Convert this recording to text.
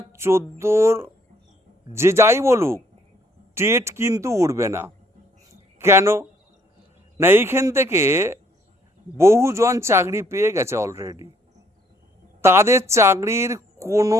2014-র যে যাই বলুক, টেট কিন্তু উঠবে না। কেন না এইখান থেকে বহুজন চাকরি পেয়ে গেছে অলরেডি, তাদের চাকরির কোনো।